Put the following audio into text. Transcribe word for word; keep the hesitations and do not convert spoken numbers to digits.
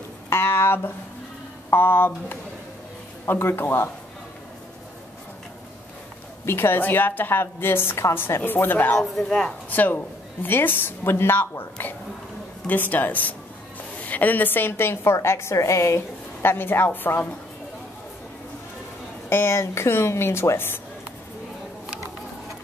Ab, ob, agricola. Because you have to have this consonant before the vowel. Of the vowel. So this would not work. This does. And then the same thing for X or A. That means out from. And cum means with.